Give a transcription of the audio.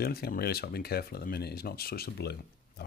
The only thing I'm really sort of being careful at the minute is not to touch the blue.